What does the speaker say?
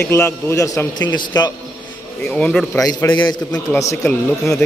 1,02,000 something इसका on road price पड़ेगा। इस कितने क्लासिकल लुक में।